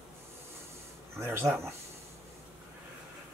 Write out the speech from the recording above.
And there's that one.